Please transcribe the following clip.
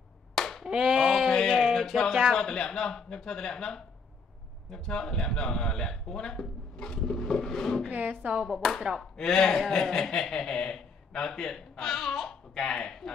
អេ OK ងើបឈរងើបឈរតម្លាក់ម្ដងងើបឈរតម្លាក់ម្ដងងើបឈរតម្លាក់ម្ដងលាក់ខ្ពស់ណា OK so បបត្រប់ អេដល់ទៀតពូកែ។